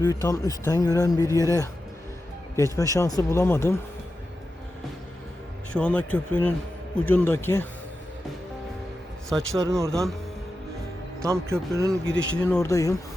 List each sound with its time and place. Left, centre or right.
0.0 s speech: centre
2.7 s speech: centre
5.7 s speech: centre
9.3 s speech: centre
9.6 s speech: centre
11.2 s speech: centre
12.1 s speech: right
12.5 s speech: centre